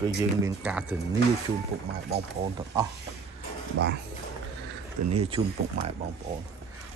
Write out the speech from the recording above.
គឺយើងមានការធានាជូនពុកម៉ែបងប្អូនទាំងអស់បាទធានាជូនពុកម៉ែបងប្អូន។